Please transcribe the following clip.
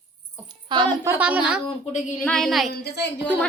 हा, मग परत आलं ना? अजून कुठे गेली गेली नाही, नाही. म्हणून त्याचा एक जीवाला.